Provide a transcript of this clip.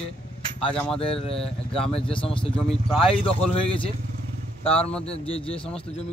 আজ আমাদের গ্রামের যে সমস্ত জমি প্রায় দখল হয়ে গেছে, তার মধ্যে যে সমস্ত জমি।